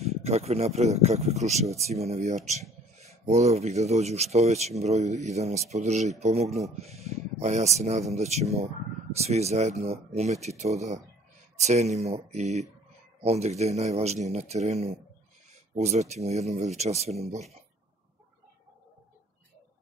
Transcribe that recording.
Kakav napredak, kakve Kruševac ima navijače. Voleo bih da dođu u što većem broju i da nas podrže i pomognu, a ja se nadam da ćemo svi zajedno umeti to da cenimo i onde gde je najvažnije na terenu uzvratimo jednom veličanstvenom borbom.